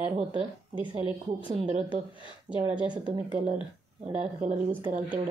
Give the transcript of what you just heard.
होतं, दिसायला खूप सुंदर होतं. जेवढा जास्त तुम्ही colour dark colour use कराल तेवढं.